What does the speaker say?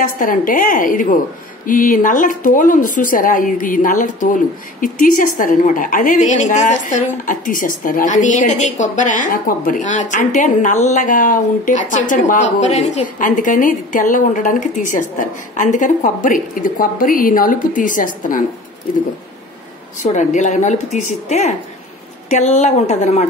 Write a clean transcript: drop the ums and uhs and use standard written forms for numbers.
చేస్తారంటే ఇదిగో ఈ నల్లటి తోలు ఉంది చూసారా, ఇది ఈ నల్లటి తోలు ఇది తీసేస్తారనమాట. అదే విధంగా అది తీసేస్తారు. అది కొబ్బరి అంటే నల్లగా ఉంటే పచ్చడి బాగోదు, అందుకని ఇది తెల్లగా ఉండడానికి తీసేస్తారు. అందుకని కొబ్బరి, ఇది కొబ్బరి, ఈ నలుపు తీసేస్తున్నాను. ఇదిగో చూడండి, ఇలాగ నలుపు తీసిస్తే తెల్లగా ఉంటది అనమాట.